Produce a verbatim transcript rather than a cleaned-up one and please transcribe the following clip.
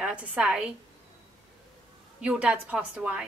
To say, your dad's passed away.